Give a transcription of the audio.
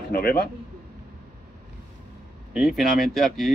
Genoveva. Y finalmente aquí